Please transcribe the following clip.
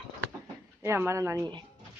ये हमारा नानी है।